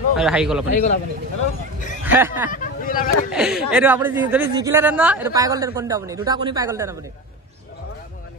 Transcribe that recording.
আৰু হাৰি গ'ল আপুনি। এইটো আপুনি যদি জিকিলেহেঁতেন ন, এইটো পাই গ'লহেঁতেন কণীটো আপুনি, দুটা কণী পাই গ'লহেঁতেন আপুনি।